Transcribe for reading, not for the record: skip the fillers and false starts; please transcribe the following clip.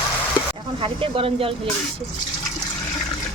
এখন হাঁড়িতে গরম জল ঢেলে দিচ্ছি।